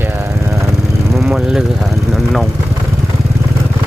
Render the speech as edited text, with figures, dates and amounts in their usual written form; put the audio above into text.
Muaj muaj lwg noo noo.